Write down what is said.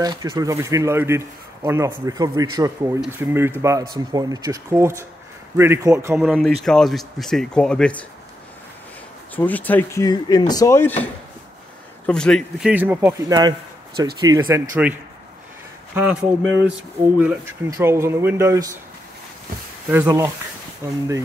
Just where it's obviously been loaded on and off the recovery truck, or it's been moved about at some point and it's just caught. Really quite common on these cars, we see it quite a bit. So we'll just take you inside. So obviously the key's in my pocket now, so it's keyless entry. Powerfold mirrors, all with electric controls on the windows. There's the lock on the